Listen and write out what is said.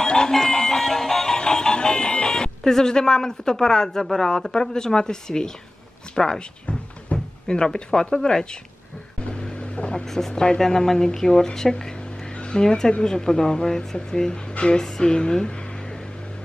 Ти завжди мамин фотоапарат забирала, тепер будеш мати свій. Справжній. Він робить фото, до речі. Так, сестра йде на манікюрчик. Мені оцей дуже подобається, твій осінній.